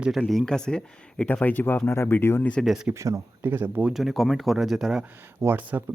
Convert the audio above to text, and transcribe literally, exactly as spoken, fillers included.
যেটা লিঙ্ক আছে, এটা পাই যাবা আপনারা ভিডিওর নিচে ডেসক্রিপশনও, ঠিক আছে? বহুত জনে কমেন্ট করা যে তারা হোয়াটসঅ্যাপ।